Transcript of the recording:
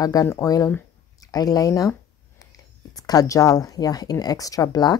Argan Oil eyeliner. It's Kajal, yeah, in extra black.